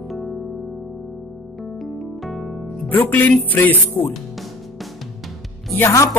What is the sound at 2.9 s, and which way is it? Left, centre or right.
Speech, left.